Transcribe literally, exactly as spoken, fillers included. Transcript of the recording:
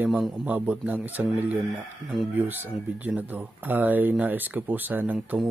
Mang umabot ng isang milyon na, ng views ang video na to, ay nais ko po sanang tumulong.